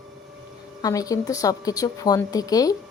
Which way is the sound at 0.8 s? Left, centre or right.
Centre.